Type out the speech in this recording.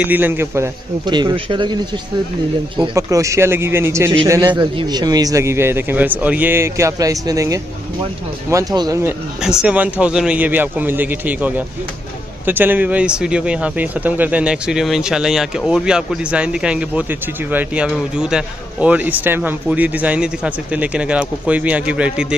Linen के ऊपर है, ऊपर क्रोशिया लगी, नीचे सिर्फ लीलन की, ऊपर क्रोशिया लगी हुई है, नीचे लीलन है, शमीज लगी हुई है। देखें बस। और ये क्या प्राइस में देंगे? 1000 में। इससे 1000 में ये भी आपको मिल जाएगी। ठीक हो गया। तो चलें भी भाई, इस वीडियो को यहाँ पे ही ख़त्म करते हैं। नेक्स्ट वीडियो में इंशाल्लाह यहाँ के और भी आपको डिज़ाइन दिखाएंगे। बहुत ही अच्छी अच्छी वैरायटी यहाँ पे मौजूद है और इस टाइम हम पूरी डिज़ाइन नहीं दिखा सकते, लेकिन अगर आपको कोई भी यहाँ की वैरायटी देख।